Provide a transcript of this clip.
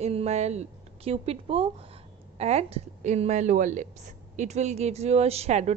In my cupid bow and in my lower lips. It will give you a shadow.